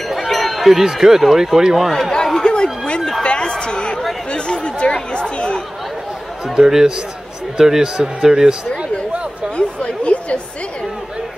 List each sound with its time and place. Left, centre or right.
0.1 s speech: centre
1.9 s speech: centre
2.1 s chatter: centre
2.4 s a sound: centre
3.3 s chatter: left
6.4 s a man's voice: centre
9.6 s a sound: left